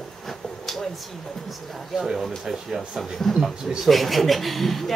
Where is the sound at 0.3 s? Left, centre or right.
Centre.